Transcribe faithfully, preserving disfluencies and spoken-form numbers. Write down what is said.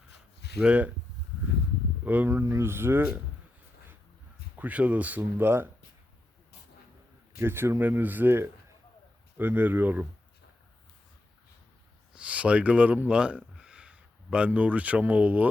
Ve ömrünüzü Kuşadası'nda geçirmenizi öneriyorum. Saygılarımla ben Nuri Çamoğlu.